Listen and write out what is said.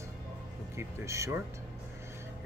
We'll keep this short.